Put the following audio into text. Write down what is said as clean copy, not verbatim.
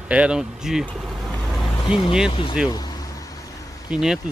Eram de 500 euros. 500.